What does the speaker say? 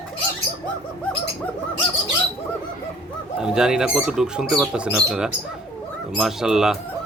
আমি জানি না কতটুকু শুনতে পারতেছেন আপনারা। মাশাল্লাহ।